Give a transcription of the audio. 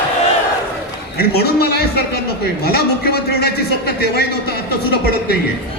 आणि म्हणून मला हे सरकार नकोय. मला मुख्यमंत्री होण्याची स्वप्न तेव्हाही नव्हतं, आता सुद्धा पडत नाहीये.